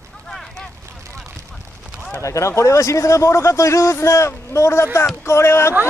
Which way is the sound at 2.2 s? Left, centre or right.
Left.